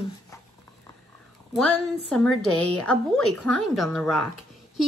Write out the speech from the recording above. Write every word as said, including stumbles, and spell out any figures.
One summer day, a boy climbed on the rock. He